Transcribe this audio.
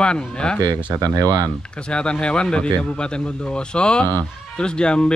Ya. Oke, kesehatan hewan. Kesehatan hewan dari Kabupaten Bondowoso. Terus diambil.